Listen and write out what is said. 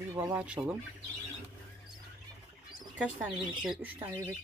Yuvalı açalım. Kaç tane bebekleri? 3 tane bebek.